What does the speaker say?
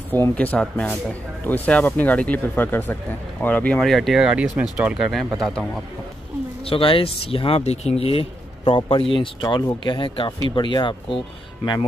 Foam के साथ में आता है, तो इससे आप अपनी गाड़ी के लिए प्रेफर कर सकते हैं। और अभी हमारी अर्टिगा गाड़ी इसमें इंस्टॉल कर रहे हैं, बताता हूँ आपको। सो गाइस, यहाँ आप देखेंगे प्रॉपर ये इंस्टॉल हो गया है, काफ़ी बढ़िया आपको मेमो।